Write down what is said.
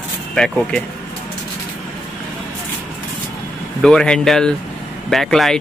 Pack होके। Door handle, backlight.